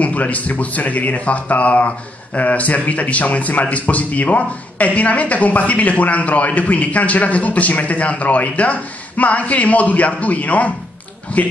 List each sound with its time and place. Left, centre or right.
0.0 s speech: left